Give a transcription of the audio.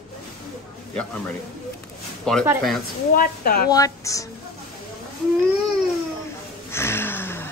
Yeah, I'm ready. Spot it, pants. What the? What?